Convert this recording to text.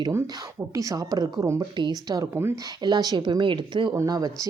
ஒட்டி சாப்பிட்றதுக்கு ரொம்ப டேஸ்ட்டாக இருக்கும். எல்லா ஷேப்பையுமே எடுத்து ஒன்றா வச்சு.